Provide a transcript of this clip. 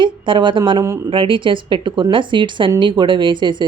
తర్వాత మనం రెడీ చేసి పెట్టుకున్న సీడ్స్ అన్నీ కూడా వేసేసి.